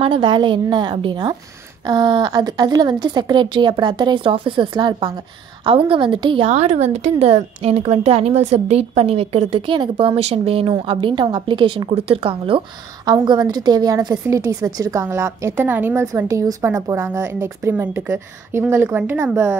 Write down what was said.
வேலை என்ன அப்படின்னா, அதில் வந்துட்டு செக்ரட்டரி அப்புறம் அத்தரைஸ்ட் ஆஃபீஸர்ஸ்லாம் இருப்பாங்க. அவங்க வந்துட்டு யார் வந்துட்டு இந்த எனக்கு வந்துட்டு அனிமல்ஸை ப்ரீட் பண்ணி வைக்கிறதுக்கு எனக்கு பெர்மிஷன் வேணும் அப்படின்ட்டு அவங்க அப்ளிகேஷன் கொடுத்துருக்காங்களோ, அவங்க வந்துட்டு தேவையான ஃபெசிலிட்டிஸ் வச்சுருக்காங்களா, எத்தனை அனிமல்ஸ் வந்துட்டு யூஸ் பண்ண போகிறாங்க இந்த எக்ஸ்பிரிமெண்ட்டுக்கு, இவங்களுக்கு வந்துட்டு நம்ம.